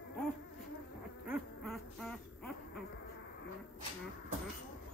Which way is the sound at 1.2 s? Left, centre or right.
Centre.